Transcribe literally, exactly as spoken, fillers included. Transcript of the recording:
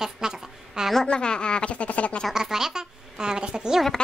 Начался. Можно почувствовать, что лед начал растворяться в этой штуке и уже.